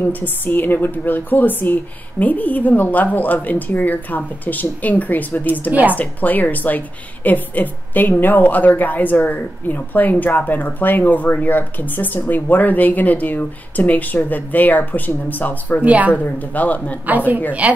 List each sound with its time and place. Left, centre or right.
0.0 s speech: left
5.7 s speech: right
5.9 s speech: left
15.8 s speech: right
16.1 s speech: left
17.5 s speech: right